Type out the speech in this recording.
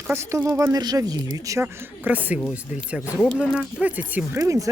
Столова нержавіюча, красиво ось дивіться, як зроблена, 27 гривень за.